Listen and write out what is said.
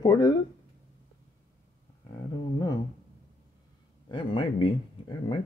Airport, is it? I don't know. That might be. That might.